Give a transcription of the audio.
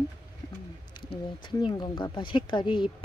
이거 틀린 건가 봐. 색깔이.